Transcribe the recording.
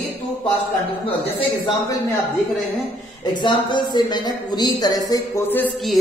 तो past continuous में। जैसे एग्जाम्पल में आप देख रहे हैं, एग्जाम्पल से मैंने पूरी तरह से कोशिश की।